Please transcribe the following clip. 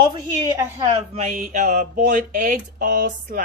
Over here, I have my boiled eggs all sliced.